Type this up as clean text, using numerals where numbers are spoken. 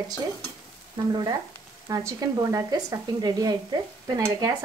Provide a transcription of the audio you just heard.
நம்மளோட chicken போண்டாக்கு stuffing ready ஆகிடுது. இப்போ நான் இதை கேஸ்